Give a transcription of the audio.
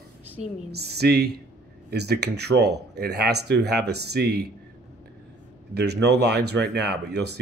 C mean? C is the control. It has to have a C. There's no lines right now, but you'll see.